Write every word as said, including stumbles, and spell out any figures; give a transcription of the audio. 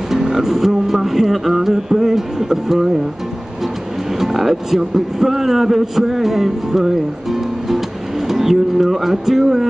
I'd throw my hand on a blade for ya. I'd jump in front of a train for ya. You know I'd do.